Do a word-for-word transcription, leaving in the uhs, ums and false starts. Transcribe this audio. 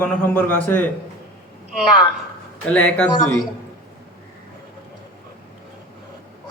কোনো সম্পর্ক আছে? না। তাহলে এক আর দুই।